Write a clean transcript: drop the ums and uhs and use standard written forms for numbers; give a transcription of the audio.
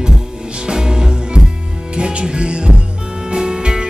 Can't you hear?